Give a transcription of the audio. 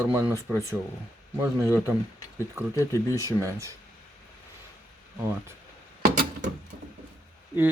Нормально спрацьовував. Можна його там підкрутити більше-менше. От. І